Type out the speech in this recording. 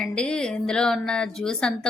అండి. ఇందులో ఉన్న జ్యూస్ అంతా.